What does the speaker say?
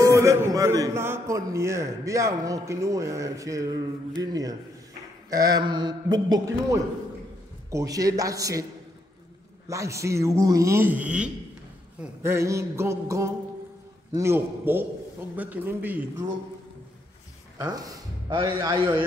Olódùmarè. Ńlá kan nìyẹn bí àwọn kinní wọ̀nyẹn ṣe rí nìyẹn. Gbogbo kinní wọ̀nyí kò ṣe é dá ṣe láìsí irú yín yìí. Ẹ̀yin gangan ni òpó tó gbé kinní bí yìí dúró. Ayọ̀ yẹn.